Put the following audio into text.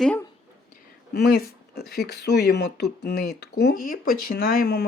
Ми фіксуємо тут нитку і починаємо.